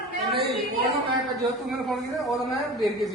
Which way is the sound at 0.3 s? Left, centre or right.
Right.